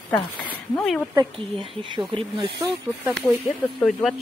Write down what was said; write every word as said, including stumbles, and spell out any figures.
Так, ну и вот такие еще грибной соус вот такой. Это стоит двадцать.